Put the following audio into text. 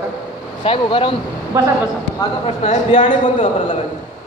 साहेब, उभा राहून. बसा बसा. माझा प्रश्न आहे, बियाणे कोणते वापरायला पाहिजे?